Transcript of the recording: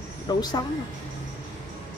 Đủ sống rồi.